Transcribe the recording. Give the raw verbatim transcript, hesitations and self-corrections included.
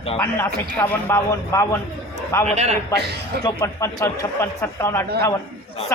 पन्नास, एकावन्न, बावन्न, बावन्न, बावन्न, त्रेपन्न, चोपन्न, पंचावन्न, छप्पन, सत्तावन्न, अठ्ठावन्न.